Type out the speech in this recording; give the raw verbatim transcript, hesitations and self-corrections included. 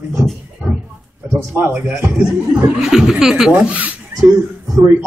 I don't smile like that. One, two, three.